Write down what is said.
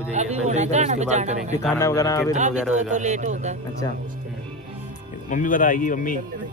अभी होना गाना उसके बाद करेंगे खाना वगैरह कीर्तन वगैरह होगा। तो लेट होगा। अच्छा मम्मी बताएगी मम्मी।